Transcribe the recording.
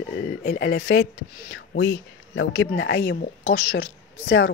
الالافات، ولو جبنا اي مقشر سعره.